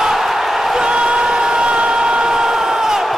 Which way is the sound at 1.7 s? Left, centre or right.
Right.